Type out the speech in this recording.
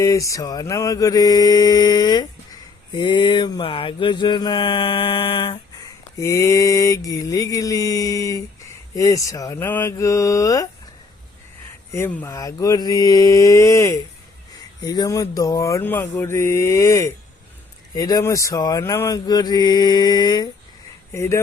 সোনা মাগো রে, এ মাগো সোনা, এ গিলি গিলি, এ সোনা মাগো, এ মাগো রে, এটা আমার ধন মাগো রে, এটা আমার সোনা মাগো রে, এটা।